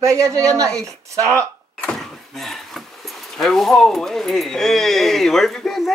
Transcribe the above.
Béyá jó yáná'iiłtsoʼ. Man. Hey, whoa, hey. Hey, where have you been,